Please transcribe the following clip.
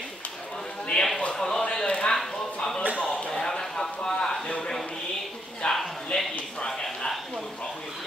เตรียมกด follow ได้เลยฮะเพราะป๋าเบิร์ดบอกแล้วนะครับว่าเร็วๆนี้จะเล่นอินสตาแกรมแล้วคุณขอคุยกับ